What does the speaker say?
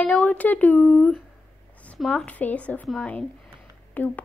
I know what to do. Smart face of mine. Doop.